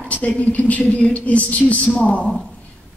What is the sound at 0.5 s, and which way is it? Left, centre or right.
A woman's voice, left.